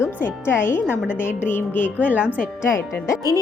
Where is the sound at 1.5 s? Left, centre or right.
Left.